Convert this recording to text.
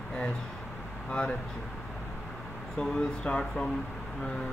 Hash RHA. So we will start from.